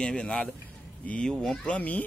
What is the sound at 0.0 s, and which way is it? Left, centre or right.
Speech, centre.